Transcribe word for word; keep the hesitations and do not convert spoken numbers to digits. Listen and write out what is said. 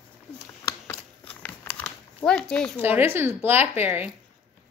What is one? So this is blackberry.